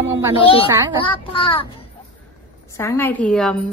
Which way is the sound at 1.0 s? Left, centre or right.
Left.